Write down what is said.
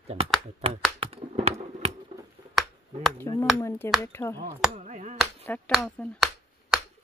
Chẳng phải tao. Chúng mà mình chỉ biết thôi. Tắt trâu xem.